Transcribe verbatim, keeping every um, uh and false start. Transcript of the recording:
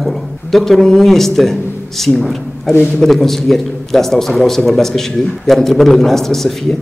Acolo. Doctorul nu este singur. Are o echipă de consilieri. De asta o să vreau să vorbească și ei, iar întrebările dumneavoastră să fie.